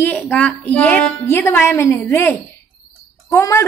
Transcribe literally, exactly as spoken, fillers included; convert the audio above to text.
ये गा ये ये दबाया मैंने रे, कोमल।